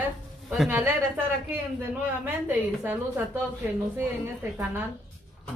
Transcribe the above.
Pues me alegra estar aquí de nuevamente y saludos a todos que nos siguen en este canal.